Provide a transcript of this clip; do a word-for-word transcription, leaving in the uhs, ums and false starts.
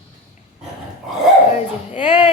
এই যে, এই।